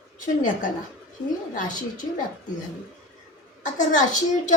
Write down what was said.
शून्यकला ही राशीची व्याप्ती झाली. आता राशीच्या.